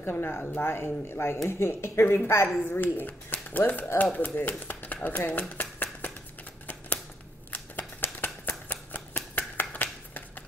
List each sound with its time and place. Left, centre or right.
0.0 s speech: left
5.0 s a sound: left
7.5 s shuffling cards: left
9.6 s finger snapping: left